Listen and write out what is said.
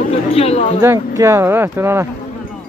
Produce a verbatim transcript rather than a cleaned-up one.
Dân kia rồi, tụi nó này.